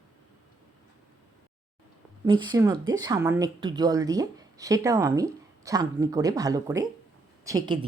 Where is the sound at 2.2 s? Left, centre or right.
Centre.